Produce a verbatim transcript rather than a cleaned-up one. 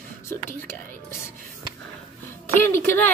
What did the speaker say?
So these guys. Candy, could I?